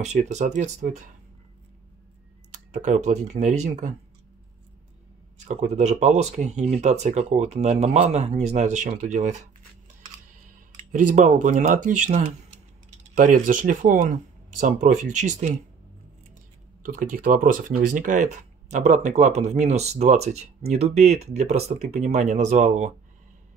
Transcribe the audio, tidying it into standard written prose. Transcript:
Все это соответствует. Такая уплотнительная резинка с какой-то даже полоской, имитация какого-то, наверное, мана. Не знаю, зачем это делает. Резьба выполнена отлично. Торец зашлифован, сам профиль чистый. Тут каких-то вопросов не возникает. Обратный клапан в минус 20 не дубеет. Для простоты понимания назвал его.